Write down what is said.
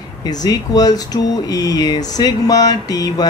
Is equals to EA sigma T1.